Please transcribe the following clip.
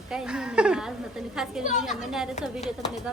કઈ નહીં, આજનો તમે ખાસ કરીને વિડીયો બનાવી રહેશો. વિડીયો તમને.